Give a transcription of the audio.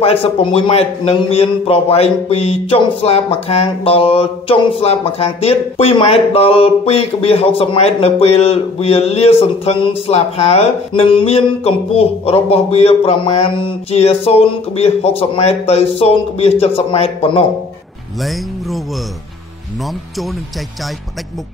86ម៉ែត្រ និងមានប្រវែងពីចុងស្លាបម្ខាងដល់ចុងស្លាបម្ខាងទៀត2ម៉ែត្រដល់2.60ម៉ែត្រ។ នៅពេលវាលាសន្ធឹងស្លាបហើរ នឹងមានកម្ពស់របស់វាប្រមាណជា0.60ម៉ែត្រទៅ0.70ម៉ែត្រប៉ុណ្ណោះ។ Land Rover នាំចូលនិងចែកចាយផ្ដាច់មុខ។